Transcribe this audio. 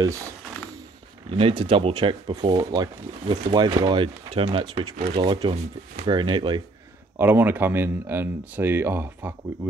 You need to double check before, like with the way that I terminate switchboards, I like doing very neatly. I don't want to come in and see, oh fuck, we